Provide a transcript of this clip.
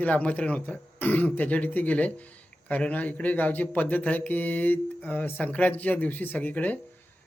आमंत्रण होतं, त्याच्यासाठी ते गेले. कारण इकडे गावची पद्धत आहे की संक्रांतीच्या दिवशी सगळीकडे.